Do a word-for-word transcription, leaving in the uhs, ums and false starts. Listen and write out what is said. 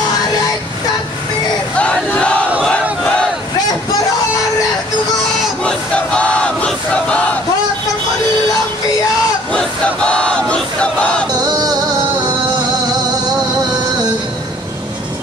नारे तकबीर, अल्लाहु अकबर, रहबर और रहनुमा मुस्तफा मुस्तफा, खातमुल अंबिया मुस्तफा मुस्तफा।